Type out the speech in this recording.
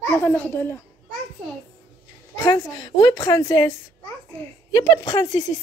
لا غناخدها لا. Princesse. Oui, princesse. Y a pas de princesse.